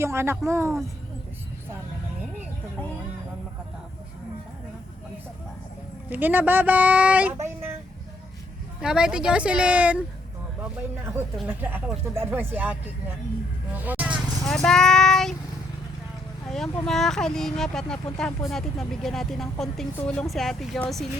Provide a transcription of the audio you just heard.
Yung anak mo. Sana na nini, tulungan mo lang makatapos mo sana. Pagsaparin. Sige na, bye-bye. Bye-bye na. Bye-bye to Jocelyn. Oh, bye-bye na. Auto na. Auto na naman si Aki nga. Oh, Bye-bye. Ayan po mga kalingap at napuntahan po natin, nabigyan natin ng konting tulong si Ate Jocelyn.